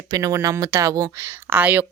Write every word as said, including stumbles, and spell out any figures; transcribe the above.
నువ్వు నమ్ముతావు. ఆ యొక్క.